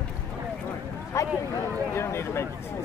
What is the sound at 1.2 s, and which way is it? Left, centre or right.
Speech, left.